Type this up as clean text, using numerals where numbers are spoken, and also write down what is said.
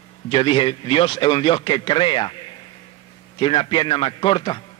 Yo dije, Dios es un Dios que crea. Tiene una pierna más corta.